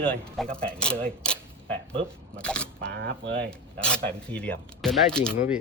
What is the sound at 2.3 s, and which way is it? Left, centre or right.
Speech, centre.